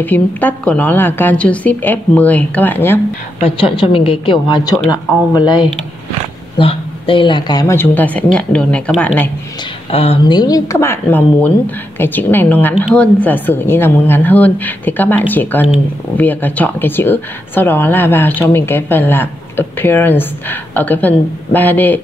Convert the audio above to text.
Phím tắt của nó là Ctrl Shift F10 các bạn nhé. Và chọn cho mình cái kiểu hòa trộn là overlay. Rồi, đây là cái mà chúng ta sẽ nhận được này các bạn này. Nếu như các bạn mà muốn cái chữ này nó ngắn hơn, giả sử như là muốn ngắn hơn thì các bạn chỉ cần việc là chọn cái chữ, sau đó là vào cho mình cái phần là Appearance, ở cái phần 3D.